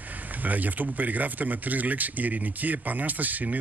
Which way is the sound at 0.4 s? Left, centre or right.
Right.